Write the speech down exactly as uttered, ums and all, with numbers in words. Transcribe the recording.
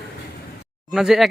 আপনার যে এক।